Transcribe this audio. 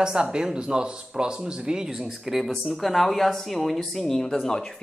Sabendo dos nossos próximos vídeos, inscreva-se no canal e acione o sininho das notificações.